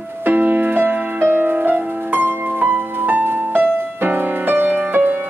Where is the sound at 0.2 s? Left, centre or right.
Right.